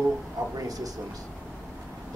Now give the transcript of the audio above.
Operating systems.